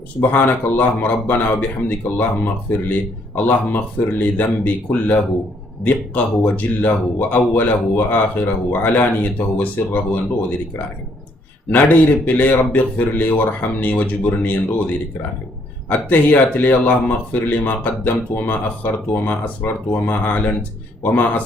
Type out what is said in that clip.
சுப்ஹானக அல்லாஹும்ம ரப்பனா வ பிஹம்திக அல்லாஹும்ம அக்ஃபிர்லி அல்லாஹும்ம அக்ஃபிர்லி தம்பி குல்லஹு திக்கஹு வ ஜில்லஹு வ அவ்வலஹு வ ஆஹிரஹு வ அலானியத்தஹு வ சிர்ரஹு என்று ஓதியிருக்கிறார்கள். நடு இருப்பிலே ரப்பி ஃபிர்லி வர்ஹம்னி வஜ்புர்னி என்று ஓதியிருக்கிறார்கள். அத்தஹியாத்திலே அல்லாஹும்ம அக்ஃபிர்லி மா கத்தம்து வமா அஹர்து வமா அஸ்ரர்து வமா அலன்த் வமா.